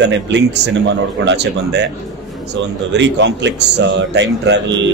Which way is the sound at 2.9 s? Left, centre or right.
Right.